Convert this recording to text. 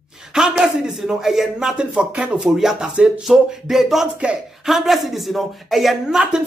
100 cedis no ɛyɛ nothing for Ken Ofori-Atta, so they don't care. 100 cedis no ɛyɛ nothing.